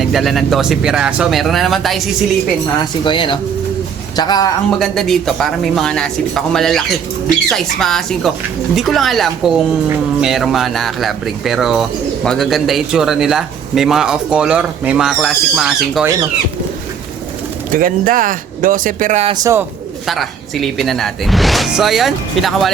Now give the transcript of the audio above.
Nagdala ng 12 piraso. Meron na naman tayo sisilipin, mga singko, yan, oh. Tsaka ang maganda dito, para may mga nasilip ako malalaki. Big size, mga singko. Hindi ko lang alam kung meron mga nakaklabring, pero magaganda yung itsura nila. May mga off color, may mga classic, mga singko, yan, oh. Gaganda, 12 piraso. Tara, silipin na natin. So ayan, pinakawala.